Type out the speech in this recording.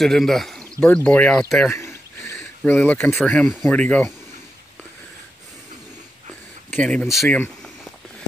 In the bird boy out there. Really looking for him. Where'd he go? Can't even see him.